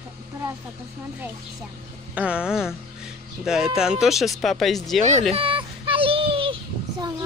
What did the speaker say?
Просто посмотреть всем. А, да, это Антоша с папой сделали. Али!